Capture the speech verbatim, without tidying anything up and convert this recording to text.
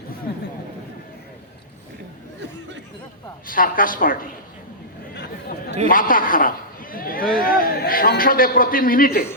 Circus party, মাথা খারাপ। সংসদে প্রতি মিনিটে।